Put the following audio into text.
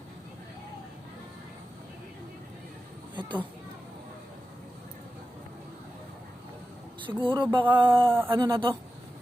Ito. Siguro baka ano na to.